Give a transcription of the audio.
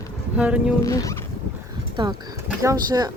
Гарнюні. Так, я вже.